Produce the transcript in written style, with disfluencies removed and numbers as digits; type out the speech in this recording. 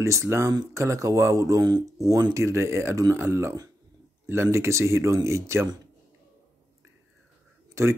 L'Islam, kala ka waawuɗon wontirde e aduna Allah on. Landike si hiɗon e jam.